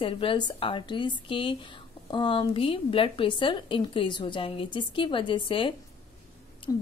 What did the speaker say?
Cerebral arteries के भी blood pressure increase हो जाएंगे, जिसकी वजह से।